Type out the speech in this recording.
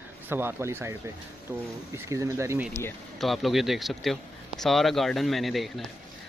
स्वात वाली साइड पे, तो इसकी ज़िम्मेदारी मेरी है। तो आप लोग ये देख सकते हो सारा गार्डन मैंने देखना है।